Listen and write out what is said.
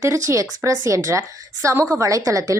Trichy express என்ற சமூக வலைதளத்தில்.